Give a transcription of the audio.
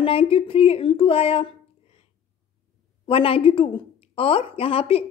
193 into आया 192 और यहाँ पे।